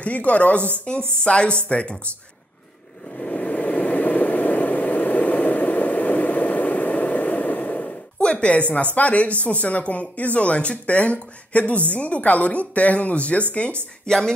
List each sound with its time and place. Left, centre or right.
0.0 s speech: left
3.2 s vehicle: left
8.9 s speech: left
14.0 s a woman's voice: centre